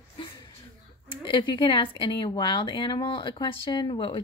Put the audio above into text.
If you could ask any wild animal a question, what would